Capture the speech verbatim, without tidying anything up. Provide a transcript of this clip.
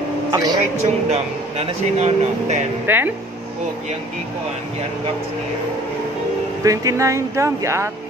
Si Oray Chong Dam, nana siya nga ano, ten. ten? Oh, giyang gikuan, gi-unbox niya. twenty-nine dam, giat.